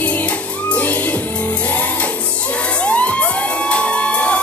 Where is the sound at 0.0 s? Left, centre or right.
Left.